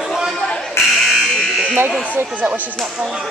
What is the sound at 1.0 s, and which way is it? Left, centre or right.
Fire alarm, centre.